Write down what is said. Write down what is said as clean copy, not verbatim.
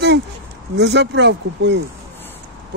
На заправку, понял?